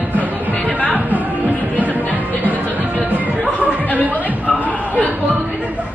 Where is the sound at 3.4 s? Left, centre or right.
Left.